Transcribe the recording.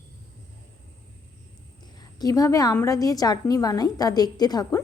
কিভাবে আমড়া দিয়ে চাটনি বানাই তা দেখতে থাকুন।